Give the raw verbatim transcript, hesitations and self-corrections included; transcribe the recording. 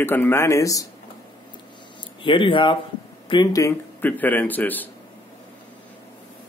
Click on Manage. Here you have printing preferences.